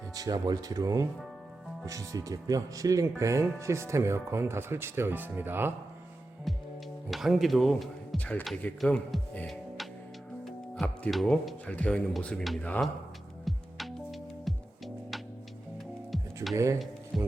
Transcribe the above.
지하 multiroom 보실 수 있겠고요. ceiling fan, 시스템 에어컨 다 설치되어 있습니다. 환기도 잘 되게끔 앞뒤로 잘 되어 있는 모습입니다. 이쪽에 기본